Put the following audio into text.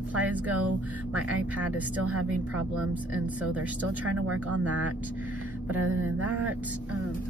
Supplies go, my iPad is still having problems, and so they're still trying to work on that. But other than that,